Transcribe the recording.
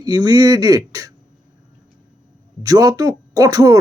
Immediate যত কঠোর।